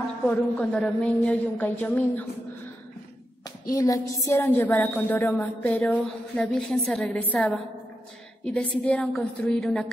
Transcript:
Por un condoromeño y un cayllomino. Y la quisieron llevar a Condoroma, pero la Virgen se regresaba y decidieron construir una